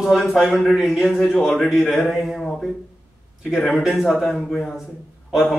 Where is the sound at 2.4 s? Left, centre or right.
Centre.